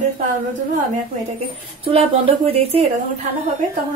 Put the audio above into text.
বানানোর জন্য আমি এখন এটাকে চুলা বন্ধ করে দিয়েছি। এটা যখন ঠান্ডা হবে তখন।